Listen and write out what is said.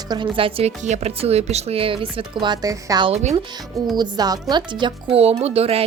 Організацію, в якій я працюю, пішли відсвяткувати Хеллоуін у заклад, в якому, до речі,